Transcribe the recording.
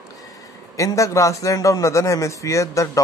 In the grassland of northern hemisphere, the